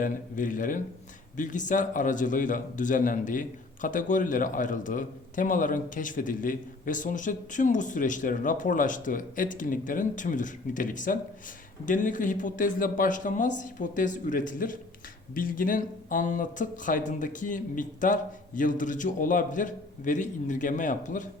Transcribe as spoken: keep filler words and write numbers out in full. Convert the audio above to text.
Verilerin bilgisayar aracılığıyla düzenlendiği, kategorilere ayrıldığı, temaların keşfedildiği ve sonuçta tüm bu süreçlerin raporlaştığı etkinliklerin tümüdür niteliksel. Genellikle hipotezle başlamaz, hipotez üretilir. Bilginin anlatı kaydındaki miktar yıldırıcı olabilir, veri indirgeme yapılır.